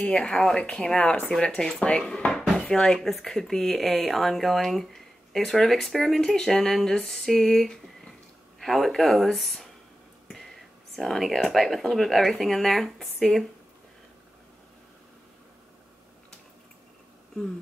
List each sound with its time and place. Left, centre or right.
0.1 s speech: centre
10.2 s whispering: centre
11.0 s speech: centre